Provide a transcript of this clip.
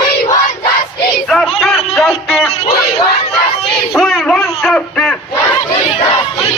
Justice, justice. We want justice.